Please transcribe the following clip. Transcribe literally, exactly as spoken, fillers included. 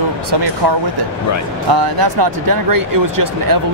sell me a car with it. Right. Uh, and that's not to denigrate, it was just an evolution.